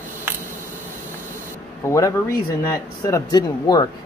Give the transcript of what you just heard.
For whatever reason, that setup didn't work.